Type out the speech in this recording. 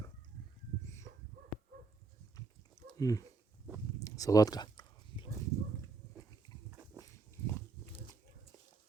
Солодка.